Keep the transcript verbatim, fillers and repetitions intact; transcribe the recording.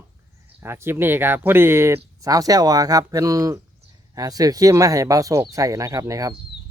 อ่าคลิปนี้ก็พอดีสาวแซ่วาครับเพิ่น อ่าซื้อครีมมาให้เบาโศกใส่นะครับนี่ครับ